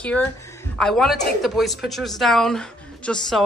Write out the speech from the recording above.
Here, I want to take the boys' pictures down just so